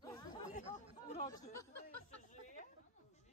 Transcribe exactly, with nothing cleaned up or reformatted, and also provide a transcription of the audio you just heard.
Uroczy.